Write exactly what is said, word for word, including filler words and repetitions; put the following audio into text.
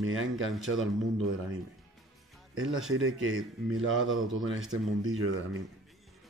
Me ha enganchado al mundo del anime. Es la serie que me lo ha dado todo en este mundillo del anime.